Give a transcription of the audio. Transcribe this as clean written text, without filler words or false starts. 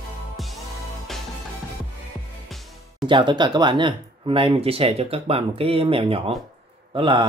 Xin chào tất cả các bạn nhé. Hôm nay mình chia sẻ cho các bạn một cái mẹo nhỏ, đó là.